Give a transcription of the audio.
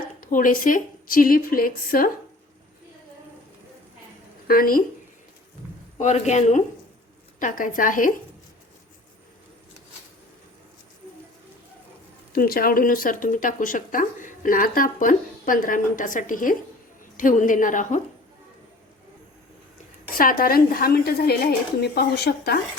थोडेसे chilli flakes आणि ऑर्गॅनो टाकायचा आहे. तुमच्या आवडीनुसार तुम्ही टाकू शकता. आणि आता आपण 15 मिनिटासाठी हे ठेवून देणार आहोत. साधारण 10 मिनिटं झालेले आहे, तुम्ही पाहू शकता.